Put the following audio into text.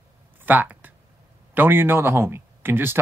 Fact. Don't even know the homie. Can just tell.